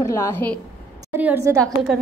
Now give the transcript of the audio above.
भरला आहे. अर्ज दाखल.